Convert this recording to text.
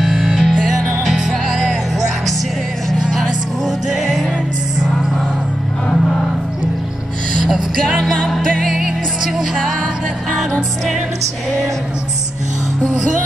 And on Friday, Rock City High School dance. I've got my bangs too high that I don't stand a chance. Ooh.